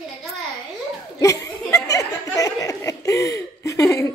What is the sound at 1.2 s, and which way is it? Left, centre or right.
Chuckle, left.